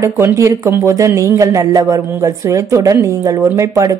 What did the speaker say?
கொண்டிருக்கும் போது நீங்கள் நல்லவர். உங்கள் சுயத்துடன் நீங்கள் ஒருமைப்பாடு.